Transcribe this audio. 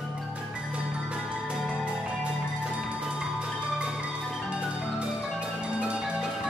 (no speech)